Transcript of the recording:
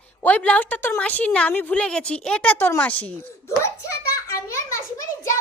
ওই ব্লাউজটা তোর মাসির না, আমি ভুলে গেছি, এটা তোর মাসির। ধুর ছাতা, আমি আর মাসি বাড়ি।